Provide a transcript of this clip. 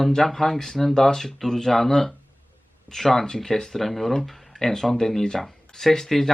Kullanacağım. Hangisinin daha şık duracağını şu an için kestiremiyorum. En son deneyeceğim. Seç diyeceğim.